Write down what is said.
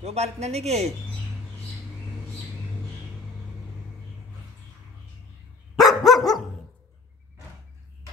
কেউ বাড়িতে না নাকি?